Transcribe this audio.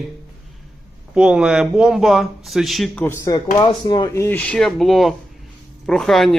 Повна бомба, все чітко, все класно. І ще було прохання.